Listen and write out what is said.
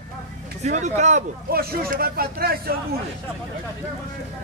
Em cima do cabo. Ô, Xuxa, vai pra trás, seu burro.